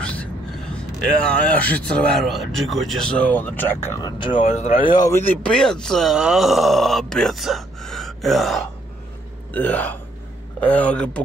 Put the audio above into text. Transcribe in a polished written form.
Ja, još i crveno, znači ko će se ovo da čeka, znači ovo je zdravo. Ja, vidi pijaca, pijaca. Ja, evo ga.